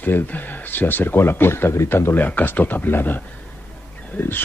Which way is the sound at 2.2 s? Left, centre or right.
Left.